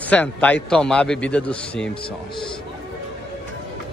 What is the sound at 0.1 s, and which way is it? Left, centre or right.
A man's voice, centre.